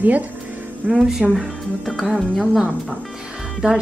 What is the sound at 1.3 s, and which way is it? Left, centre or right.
Speech, centre.